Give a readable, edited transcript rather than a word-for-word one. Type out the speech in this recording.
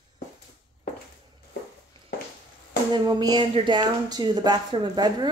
And then we'll meander down to the bathroom and bedroom.